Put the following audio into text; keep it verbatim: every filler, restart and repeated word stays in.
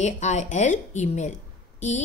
I L, email. E.